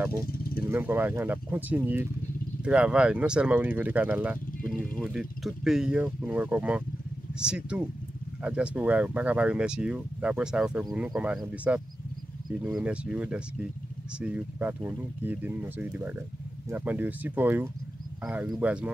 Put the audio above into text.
Bon, e nou menm kòm ajan, n ap kontinye travay, non sèlman o nivo de kanal la, o nivo de tout peyi an, pou nou wè kòman, sitou a dyaspora yo, m pa ka pa remèsye yo, daprè sa yo fè pou nou kòm ajan BSAP, e nou remèsye yo dèske se yo ki patwon nou, ki ede nou nan yon seri de bagay. E n ap mande yo sipò yo a rebwazman.